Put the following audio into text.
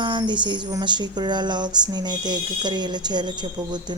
This is Umasri Kurra vlogs. నేనైతే egg curry ఎలా చేయాలో చెప్పబోతున్నాను.